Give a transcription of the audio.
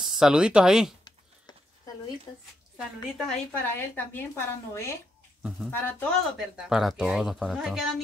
Saluditos ahí. Saluditos. Saluditos ahí para él también, para Noé, para todos, ¿verdad? Para todos, para todos.